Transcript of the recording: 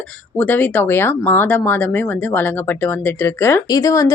உதவித்தொகையாக மாதம் மாதமே வந்து வழங்கப்பட்டு வந்துட்டுருக்கு. இது வந்து.